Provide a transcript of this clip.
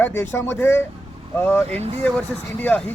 या देशामध्ये NDA versus India ही.